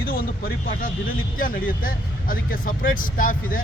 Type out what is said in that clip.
ಇದು ಒಂದು ಪರಿಪಾಠ ದಿನನಿತ್ಯ ನಡೆಯುತ್ತೆ. ಅದಕ್ಕೆ ಸಪ್ರೇಟ್ ಸ್ಟಾಫ್ ಇದೆ.